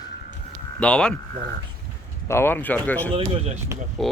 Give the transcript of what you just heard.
Daha var mı? Var abi. Daha varmış arkadaşlar. Tam göreceksin şimdi bak.